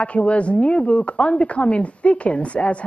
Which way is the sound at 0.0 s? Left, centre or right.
Left.